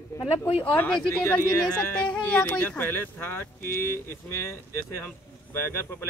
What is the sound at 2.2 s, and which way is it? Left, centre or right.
Speech, left.